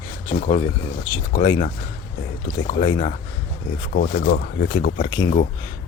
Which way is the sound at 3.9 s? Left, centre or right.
Left.